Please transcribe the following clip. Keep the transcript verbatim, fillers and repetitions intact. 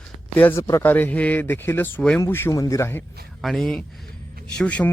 त्याच प्रकारे हे देखील स्वयंभू शिवमंदिर आहे आणि शिवशंभू.